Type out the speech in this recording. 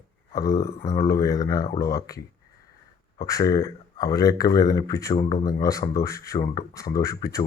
അത് നിങ്ങളിൽ വേദന ഉളവാക്കി. പക്ഷേ അവരെയൊക്കെ വേദനിപ്പിച്ചുകൊണ്ടും നിങ്ങളെ സന്തോഷിപ്പിച്ചുകൊണ്ടും.